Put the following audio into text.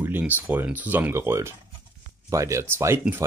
Frühlingsrollen zusammengerollt. Bei der zweiten